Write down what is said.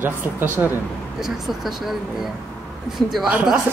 Жақсылыққа шығар енді. Жақсылыққа шығар енді, иә. Деп ардақ.